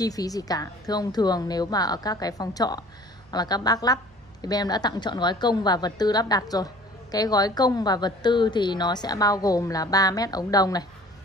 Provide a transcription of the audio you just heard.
Chi phí gì cả. Thông thường nếu mà ở các cái phòng trọ hoặc là các bác lắp thì bên em đã tặng trọn gói công và vật tư lắp đặt rồi. Cái gói công và vật tư thì nó sẽ bao gồm là 3 mét ống đồng này.